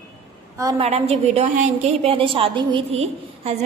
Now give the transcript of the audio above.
और मैडम जी विडो हैं, इनके ही पहले शादी हुई थी।